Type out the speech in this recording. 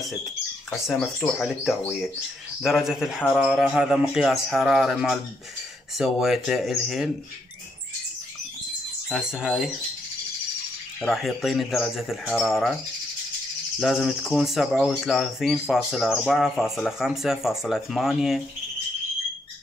مسد. هسه مفتوحة للتهوية. درجة الحرارة، هذا مقياس حرارة مال سويته الهن. هسه هاي راح يعطيني درجة الحرارة، لازم تكون 37.4.5.8.